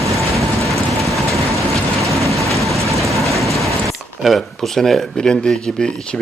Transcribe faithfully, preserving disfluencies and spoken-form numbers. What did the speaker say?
Evet, bu sene bilindiği gibi iki bin